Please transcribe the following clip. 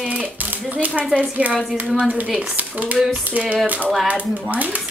Disney Pint Size Heroes. These are the ones with the exclusive Aladdin ones.